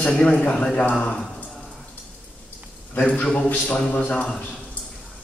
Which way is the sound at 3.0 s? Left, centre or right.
Left.